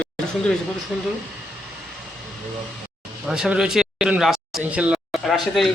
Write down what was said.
সুন্দর হয়েছে, কত সুন্দর। আমাদের সামনে রয়েছে ইনশাল্লাহ রাশেদের।